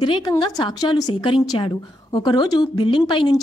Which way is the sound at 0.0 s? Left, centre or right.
Centre.